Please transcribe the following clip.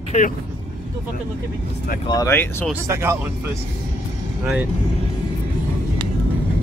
Kyle. Don't fucking look at me. Nicola, right? So stick that on, please. Right.